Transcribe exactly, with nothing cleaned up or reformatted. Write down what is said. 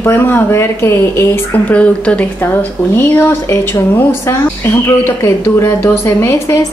Podemos ver que es un producto de Estados Unidos, hecho en U S A. Es un producto que dura doce meses.